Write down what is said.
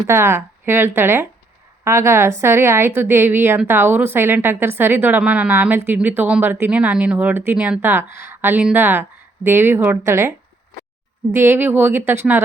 ಅಂತ ಹೇಳ್ತಾಳೆ. ಆಗ ಸರಿ ಆಯಿತು ದೇವಿ ಅಂತ ಅವರು ಸೈಲೆಂಟ್ ಆಗ್ತಾರೆ. ಸರಿ ದೊಡ್ಡಮ್ಮ, ನಾನು ಆಮೇಲೆ ತಿಂಡಿ ತೊಗೊಂಬರ್ತೀನಿ, ನಾನು ನೀನು ಹೊರಡ್ತೀನಿ ಅಂತ ಅಲ್ಲಿಂದ ದೇವಿ ಹೊರಡ್ತಾಳೆ. ದೇವಿ ಹೋಗಿದ ತಕ್ಷಣ.